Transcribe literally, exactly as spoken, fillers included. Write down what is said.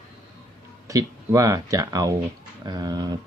คิดว่าจะเอา